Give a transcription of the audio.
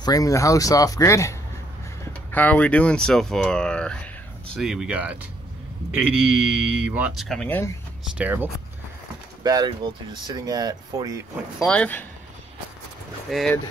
Framing the house off grid. How are we doing so far? Let's see, we got 80 watts coming in. It's terrible. Battery voltage is sitting at 48.5. And